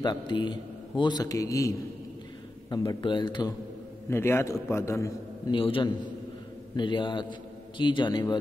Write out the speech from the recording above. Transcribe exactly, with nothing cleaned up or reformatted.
प्राप्ति हो सकेगी। नंबर ट्वेल्थ, निर्यात उत्पादन नियोजन। निर्यात की जाने वाली।